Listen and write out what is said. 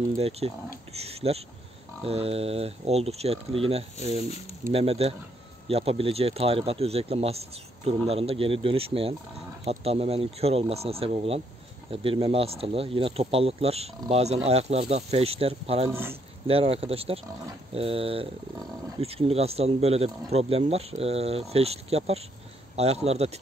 Düşüşler oldukça etkili. Yine memede yapabileceği tahribat, özellikle mastit durumlarında geri dönüşmeyen, hatta memenin kör olmasına sebep olan bir meme hastalığı. Yine topallıklar, bazen ayaklarda felçler, paralizler arkadaşlar. 3 günlük hastalığın böyle de bir problemi var. Felçlik yapar. Ayaklarda